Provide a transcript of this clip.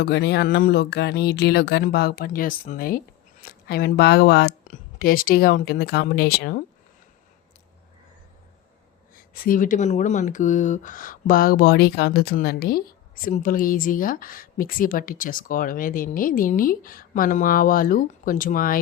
కానీ అన్నంలోకి కానీ ఇడ్లీలోకి కానీ బాగా పనిచేస్తుంది. I mean బాగా టేస్టీగా ఉంటుంది combination. C vitamin కూడా మనకు బాగా బాడీకి అందుతుందండి. సింపుల్గా ఈజీగా మిక్సీ పట్టించేసుకోవడమే దీన్ని. మనం ఆవాలు కొంచెం ఆయిల్.